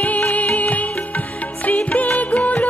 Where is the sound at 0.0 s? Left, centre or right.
Left.